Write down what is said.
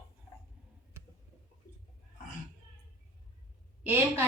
ఏం?